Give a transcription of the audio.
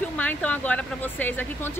Filmar então agora para vocês aqui.